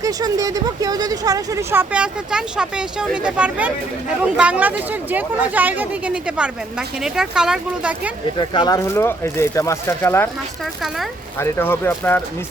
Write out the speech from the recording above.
Location দিয়ে দিব, কেউ যদি সরাসরি শপে আসতে চান শপে এসেও নিতে পারবেন এবং বাংলাদেশের যে কোনো জায়গা থেকে নিতে পারবেন। দেখেন এটার কালারগুলো দেখেন। এটা কালার হলো এই যে এটা master colour, master colour. আর এটা হবে আপনার।